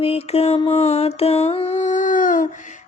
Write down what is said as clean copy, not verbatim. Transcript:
మాతా.